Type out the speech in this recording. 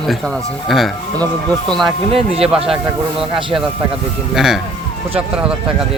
অনুষ্ঠান আছে, কোনো গোস্ত না কিনে নিজে বাসায় একটা গরু মনে করেন 80,000 টাকা দিয়ে কিনলো, 75,000 টাকা দিয়ে।